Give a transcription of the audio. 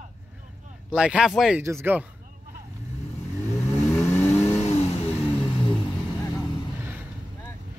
Like halfway, just go.